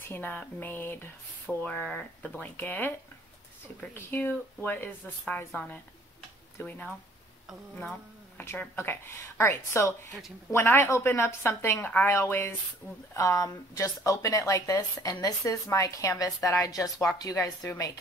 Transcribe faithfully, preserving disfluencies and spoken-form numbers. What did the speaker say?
Tina made for the blanket. Super cute. What is the size on it? Do we know? No? Not sure. Okay. All right. So when I open up something, I always um, just open it like this. And this is my canvas that I just walked you guys through making.